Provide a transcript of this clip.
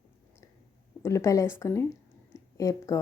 ఉల్లిపాయలు వేసుకుని వేపుకోవాలి.